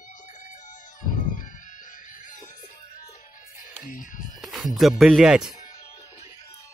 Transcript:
Да блять.